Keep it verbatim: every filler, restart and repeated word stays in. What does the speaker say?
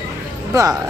But